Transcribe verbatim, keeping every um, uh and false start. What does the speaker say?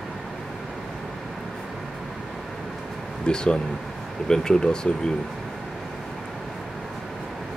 This one, the ventrodorsal view.